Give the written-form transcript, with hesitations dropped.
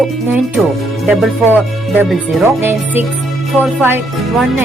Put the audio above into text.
924400964519.